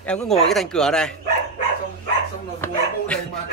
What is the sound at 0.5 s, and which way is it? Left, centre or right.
Speech, centre.